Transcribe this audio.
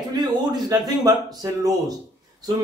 Actually, wood is nothing but cellulose. So